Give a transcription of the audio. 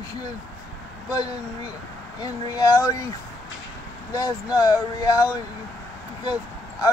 But in reality, that's not a reality, because our